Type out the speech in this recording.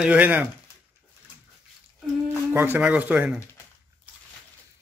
E o Renan? Qual que você mais gostou, Renan?